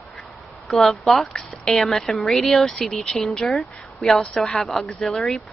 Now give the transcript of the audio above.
Glove box, AM/FM radio, CD changer. We also have auxiliary